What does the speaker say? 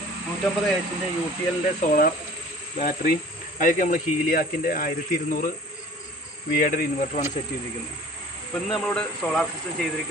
150 Hന്റെ UTLന്റെ solar battery, അതൊക്കെ നമ്മൾ ഹീലിയാക്കിന്റെ 1200 VAയുടെ ഒരു ഇൻവെർട്ടറാണ് സെറ്റ് ചെയ്തിരിക്കുന്നത്. അപ്പോൾ ഇന്ന് നമ്മളിവിടെ സോളാർ സിസ്റ്റം ചെയ്തിരിക്കുന്നത്.